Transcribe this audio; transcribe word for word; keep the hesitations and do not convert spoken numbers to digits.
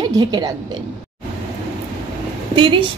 ঢেকে রাখবেন। তিরিশ।